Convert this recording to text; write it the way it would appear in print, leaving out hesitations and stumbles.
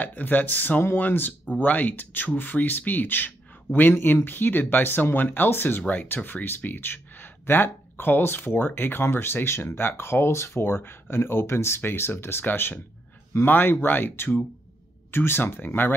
That someone's right to free speech, when impeded by someone else's right to free speech, that calls for a conversation, that calls for an open space of discussion. My right to do something, my right